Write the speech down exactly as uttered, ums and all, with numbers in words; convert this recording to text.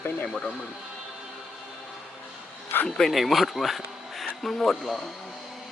ไปไหนหมดวะมึง มันไปไหนหมดวะ มันหมดเหรอ?